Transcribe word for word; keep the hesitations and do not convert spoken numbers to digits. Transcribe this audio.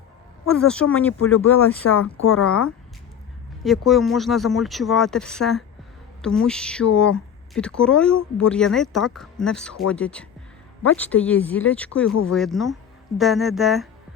От за що мені полюбилася кора, якою можна замульчувати все, тому що під корою бур'яни так не всходять. Бачите, є зілячко, його видно де-не-де.